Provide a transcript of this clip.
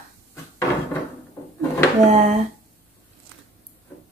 There.